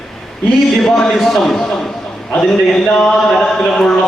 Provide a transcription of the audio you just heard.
ഈ ലിബറലിസം അതിന്റെ എല്ലാ തരത്തിലുമുള്ള.